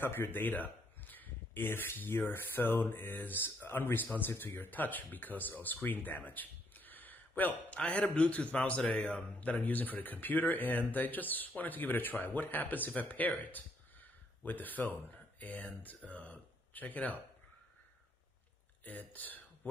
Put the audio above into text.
Up your data if your phone is unresponsive to your touch because of screen damage. Well, I had a Bluetooth mouse that I'm using for the computer, and I just wanted to give it a try. What happens if I pair it with the phone? And check it out. It